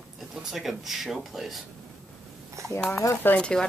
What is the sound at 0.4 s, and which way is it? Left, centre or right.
Speech, centre.